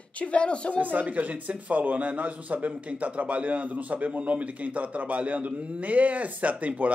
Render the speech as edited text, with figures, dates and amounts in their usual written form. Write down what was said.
Tiveram seu momento. Você sabe que a gente sempre falou, né? Nós não sabemos quem está trabalhando, não sabemos o nome de quem está trabalhando. Nessa temporada.